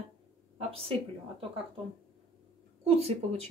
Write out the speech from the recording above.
Обсыплю, а то как-то он куцый получился.